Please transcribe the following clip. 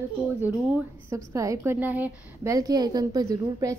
को ज़रूर सब्सक्राइब करना है, बेल के आइकन पर ज़रूर प्रेस।